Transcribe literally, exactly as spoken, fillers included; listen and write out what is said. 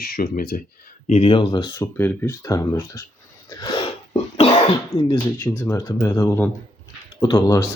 İş görməyəcək. İdeal və super bir təmirdir. İndi isə ikinci mərtəbədə olan otaqlar.